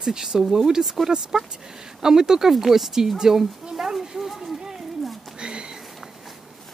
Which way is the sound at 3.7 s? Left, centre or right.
Centre.